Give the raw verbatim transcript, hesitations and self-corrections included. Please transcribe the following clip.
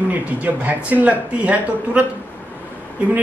Immunity, जब vaccine लगती है तो तुरंत इम्यूनिटी।